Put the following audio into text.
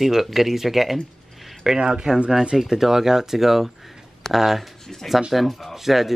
See what goodies we're getting. Right now, Ken's going to take the dog out to go something. She's got to do.